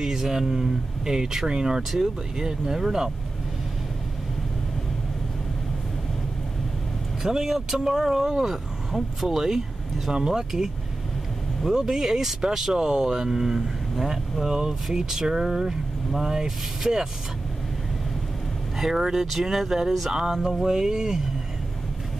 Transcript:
In a train or two, but you never know. Coming up tomorrow, hopefully, if I'm lucky, will be a special, and that will feature my fifth heritage unit that is on the way.